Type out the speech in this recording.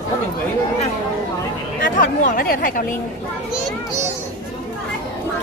อ่ะถอดหมวกแล้วเดี๋ยวถ่ายกับลิง。